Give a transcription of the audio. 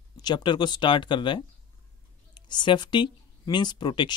Chapter को start कर रहे हैं। Safety means protection.